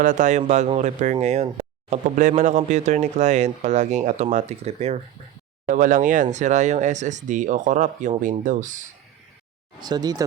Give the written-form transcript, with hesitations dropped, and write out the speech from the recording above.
Pala tayong bagong repair ngayon. Ang problema ng computer ni client, palaging automatic repair. Dalawa lang yan, sira yung SSD o corrupt yung Windows. So dito,